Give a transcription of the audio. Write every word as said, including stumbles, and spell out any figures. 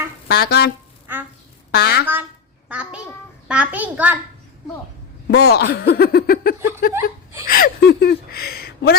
ปลาก่อน อ่ะ ปลา ก่อนปลาปิ้งปลาปิ้งก่อน บ่ บ่ได้.